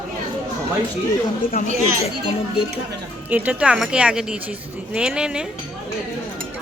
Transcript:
এখান থেকে আমাকে এটা এক কামড় দে তো। এটা তো আমাকে আগে দিয়েছিস তুই। নে নে নে।